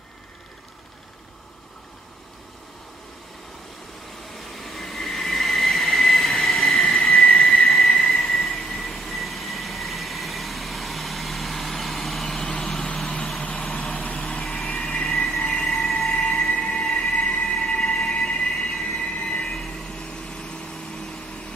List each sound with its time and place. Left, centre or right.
4.3 s train: centre
7.6 s a sound: centre
8.0 s vehicle: centre
14.0 s vehicle: left
15.0 s train: centre
18.9 s train: centre
19.8 s vehicle: centre